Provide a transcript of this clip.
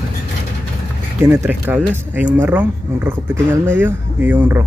Tiene tres cables, hay un marrón, un rojo pequeño al medio y un rojo.